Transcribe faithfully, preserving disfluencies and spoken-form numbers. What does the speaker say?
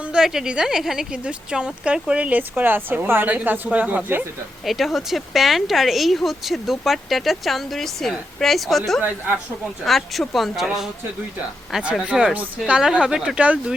সুন্দর একটা ডিজাইন, এখানে কিন্তু চমৎকার করে লেস করা আছে, পার্লের কাজ করা হবে। এটা হচ্ছে প্যান্ট আর এই হচ্ছে দোপাট্টাটা চান্দেরি সিল্ক। প্রাইস কত? প্রাইস আটশো পঞ্চাশ। আটশো পঞ্চাশ। কালার হচ্ছে দুইটা। আচ্ছা ভিউয়ার্স, কালার হবে টোটাল দুই।